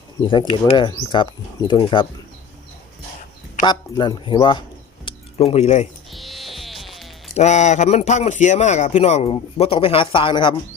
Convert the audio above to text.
นี่สังเกตมาเลยครับ นี่ตรงนี้ครับ ปั๊บนั่นเห็นบ่ ลงพอดีเลย คันมันพังมันเสียมากอะพี่น้องบ่ต้องไปหาสร้างนะครับ